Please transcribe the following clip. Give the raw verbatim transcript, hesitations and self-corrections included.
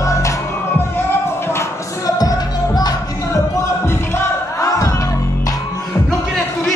No me llega, papá. Yo soy la verga del rap y te lo puedo explicar. Ah. No quieres turista.